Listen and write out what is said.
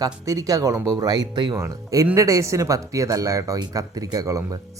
കത്തിരിക്ക കുഴമ്പും റൈത്തയുമാണ്. എന്റെ ടേസ്റ്റിന് പറ്റിയതല്ല കേട്ടോ ഈ കത്തിരിക്ക കുഴമ്പ്.